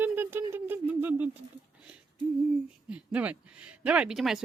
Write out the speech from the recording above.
Давай, давай, піднімай.